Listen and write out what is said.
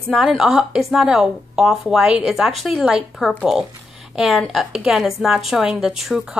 It's not a off-white. It's actually light purple. And again, it's not showing the true color.